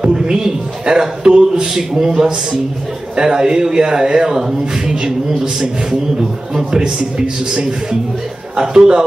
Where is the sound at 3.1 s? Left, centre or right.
Right.